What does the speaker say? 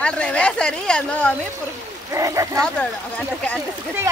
Al revés sería, no, a mí porque... No, pero no, antes que.